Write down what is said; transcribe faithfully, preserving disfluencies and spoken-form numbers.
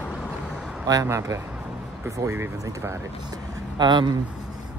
I am happy, before you even think about it. Um,